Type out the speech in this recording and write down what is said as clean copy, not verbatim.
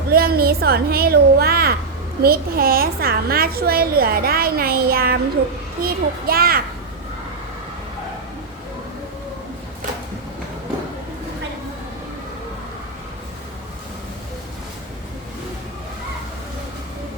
เรื่องนี้สอนให้รู้ว่า มิตรแท้สามารถช่วยเหลือได้ในยามที่ทุกข์ยาก